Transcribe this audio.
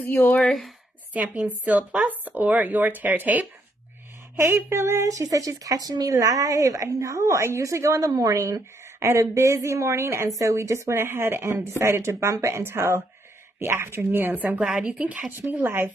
Your Stamping Seal Plus or your tear tape. Hey, Phyllis, she said she's catching me live. I know, I usually go in the morning. I had a busy morning, and so we just went ahead and decided to bump it until the afternoon. So I'm glad you can catch me live.